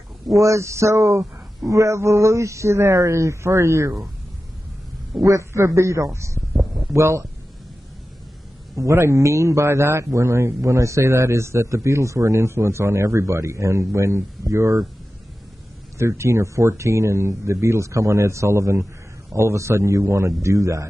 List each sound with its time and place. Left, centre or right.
0.3 s a man's voice: right
5.8 s a man's voice: right
6.5 s a sound: centre
6.9 s a man's voice: right
8.7 s a man's voice: right
16.0 s a man's voice: right